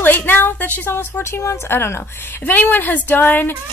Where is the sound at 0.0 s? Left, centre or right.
Left.